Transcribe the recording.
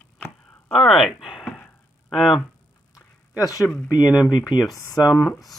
All right. That should be an MVP of some